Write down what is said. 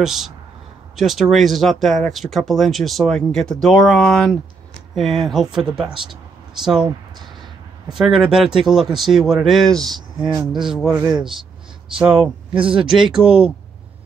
Just to raise it up that extra couple inches so I can get the door on and hope for the best. So I figured I better take a look and see what it is, and this is what it is. So this is a Jayco.